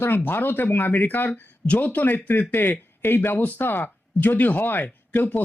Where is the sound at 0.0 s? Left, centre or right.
Left.